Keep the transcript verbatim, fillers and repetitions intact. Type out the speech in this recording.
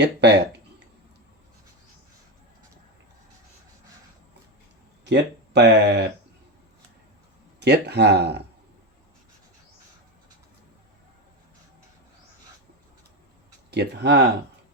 เจ็ดแปด เจ็ดแปด เจ็ดห้า เจ็ดห้า